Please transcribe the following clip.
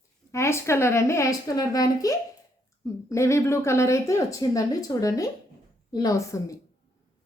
Ash colour అండి. Ash colour దానికి navy blue colour అయితే వచ్చిందండి. చూడండి, ఇలా వస్తుంది.